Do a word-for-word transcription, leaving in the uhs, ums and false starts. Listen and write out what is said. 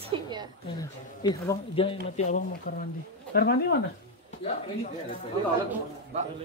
Iya. Ih, abang jangan mati, abang mau kamar mandi. Kamar mandi mana? Ya, ini.